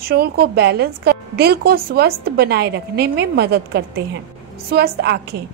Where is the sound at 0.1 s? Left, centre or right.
Right.